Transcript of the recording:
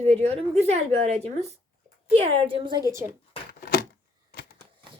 Veriyorum. Güzel bir aracımız. Diğer aracımıza geçelim.